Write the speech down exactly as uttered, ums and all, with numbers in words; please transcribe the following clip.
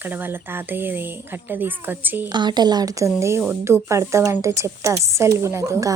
ఇక్కడ వాళ్ళ తాతయ్యది కట్ట తీసుకొచ్చి ఆటలాడుతుంది. వద్దు పడతావంటే చెప్తే అస్సలు వినదు.